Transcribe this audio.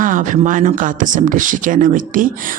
അഭിമാനം കാത്തു സംരക്ഷിക്കാൻ ആ വ്യക്തി.